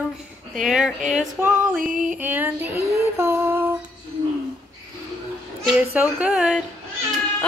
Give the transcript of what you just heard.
There is Wally and Eva. They're so good.